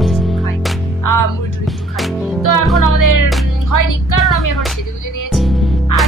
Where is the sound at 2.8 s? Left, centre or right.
Left.